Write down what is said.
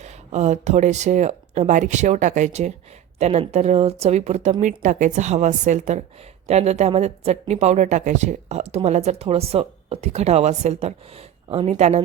थोडेसे बारीक शेव टाकायचे. त्यानंतर चवीपुरतं मीठ टाकायचं हवं असेल तर. त्यानंतर त्यामध्ये चटणी पावडर टाकायची, तुम्हाला जर थोडंसं तिखट हवं असेल तर. आणि त्यानंतर.